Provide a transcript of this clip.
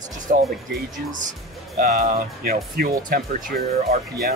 Just all the gauges, you know, fuel temperature, RPM.